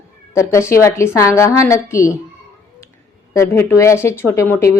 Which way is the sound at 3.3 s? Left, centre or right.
Centre.